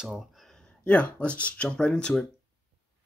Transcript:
So yeah, let's just jump right into it.